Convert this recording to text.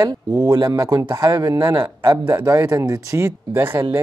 ولما كنت حابب ان أنا ابدا diet and cheat ده خلاني.